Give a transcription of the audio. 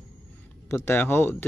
But that whole